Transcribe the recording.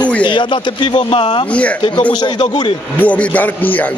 I ja na te piwo mam, Nie, tylko muszę iść do góry. Było mi bardzo, nie,